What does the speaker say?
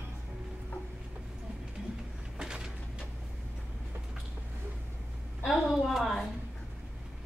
LOI.